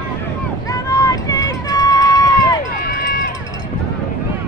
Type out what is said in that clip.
Come on, defense!